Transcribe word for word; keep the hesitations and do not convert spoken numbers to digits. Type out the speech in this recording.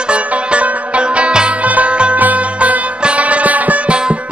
(no speech)